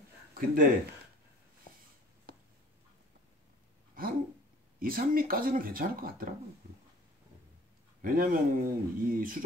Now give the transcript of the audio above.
근데 한 2, 3미까지는 괜찮을 것 같더라고요. 왜냐면은 이 수조.